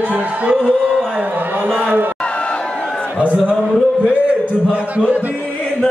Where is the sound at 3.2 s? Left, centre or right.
Right.